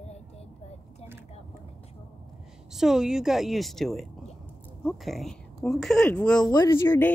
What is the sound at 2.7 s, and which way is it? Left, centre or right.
Speech, centre.